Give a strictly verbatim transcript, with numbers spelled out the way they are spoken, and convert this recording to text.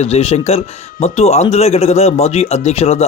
ಜಯಶಂಕರ್ ಮತ್ತು ಆಂಧ್ರ ಘಟಕದ ಮಾಜಿ ಅಧ್ಯಕ್ಷರಾದ.